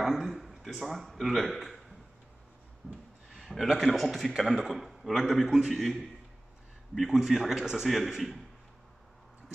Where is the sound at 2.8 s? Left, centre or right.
Left.